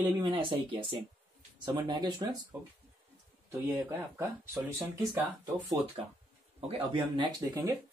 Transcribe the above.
लिए भी मैंने ऐसा ही किया सेम। समझ में आ गया स्टूडेंट्स? ओके, तो ये है आपका सॉल्यूशन किसका, तो फोर्थ का। ओके, अभी हम नेक्स्ट देखेंगे।